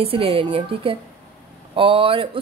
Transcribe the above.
से ले लेनी है, ठीक है। और।